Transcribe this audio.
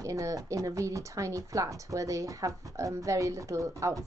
in a really tiny flat where they have very little.